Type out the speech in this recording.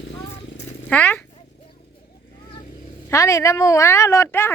ฮะ หาหลินน้ำหมูอ้าวรถเด้อ